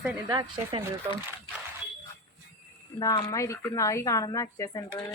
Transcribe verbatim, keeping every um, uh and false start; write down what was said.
ഇതാ അക്ഷയ സെൻറ്റർ കേട്ടോ. ഇതാ അമ്മ ഇരിക്കുന്ന ഈ കാണുന്ന അക്ഷയ സെൻറ്റർ.